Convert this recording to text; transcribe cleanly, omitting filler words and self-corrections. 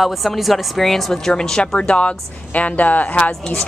With someone who's got experience with German Shepherd dogs and has the